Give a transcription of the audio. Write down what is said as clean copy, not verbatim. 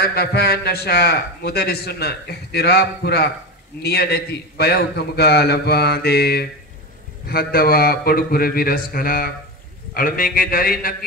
މައިންބަފައިންނަށާ މުދައްރިސުންނަށް އިޙްތިރާމް ކުރާ ނިޔަނެތި ބަޔަކު ކަމުގަ ލައްވާނދޭ. ހައްދަވާ ބޮޑުކުރެއްވި ރަސްކަލާ، އަޅުމެންގެ ދަރީންނަކީ.